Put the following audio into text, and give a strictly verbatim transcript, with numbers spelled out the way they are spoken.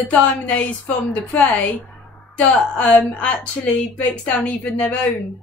The thiaminase from the prey that um, actually breaks down even their own.